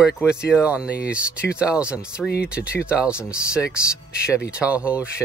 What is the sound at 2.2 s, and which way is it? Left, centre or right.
Speech, left.